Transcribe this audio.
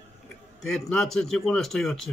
15 секунд остается.